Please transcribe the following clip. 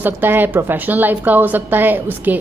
सकता है, professional life का हो सकता है, उसके।